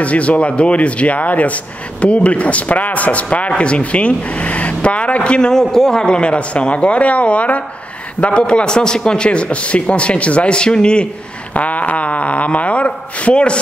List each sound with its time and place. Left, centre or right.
0.0 s a man's voice: left
5.5 s a man's voice: centre
11.5 s a man's voice: left